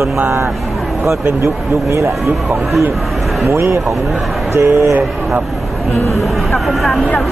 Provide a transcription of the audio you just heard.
นมาก็เป็นยุคนี้แหละ ยุคของพี่มุ้ยของเจครับ กับโครงการนี้เรา